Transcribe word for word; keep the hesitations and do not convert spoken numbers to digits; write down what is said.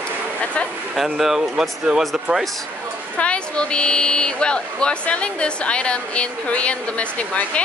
That's it. And uh, what's the what's the price? Price will be, well, we're selling this item in Korean domestic market.